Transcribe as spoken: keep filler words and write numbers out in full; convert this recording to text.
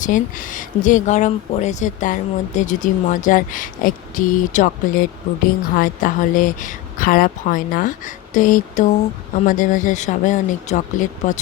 যে গরম পড়েছে তার মধ্যে যদি মজার একটি চকলেট পুডিং হয় তাহলে খারাপ হয় না। তো এই তো আমাদের বাসায় সবাই অনেক চকলেট পছন্দ।